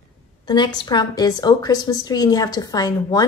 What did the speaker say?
The next prompt is Oh Christmas Tree, and you have to find one